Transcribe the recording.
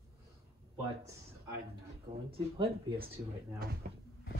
But I'm not going to play the PS2 right now.